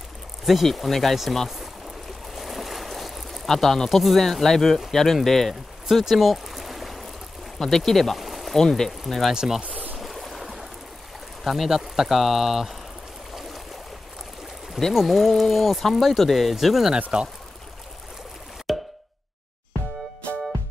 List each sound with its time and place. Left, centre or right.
0.5 s speech: centre
2.3 s boat: centre
4.0 s speech: centre
5.5 s stream: centre
7.5 s speech: centre
9.3 s speech: centre
9.9 s stream: centre
11.4 s speech: centre
13.3 s stream: centre
15.0 s speech: centre
17.1 s speech: right
18.7 s plop: centre